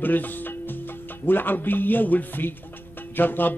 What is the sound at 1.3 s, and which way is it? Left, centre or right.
Speech, left.